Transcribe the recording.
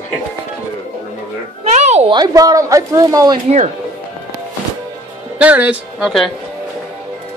Room over there? No, I brought them. I threw them all in here. There it is. Okay.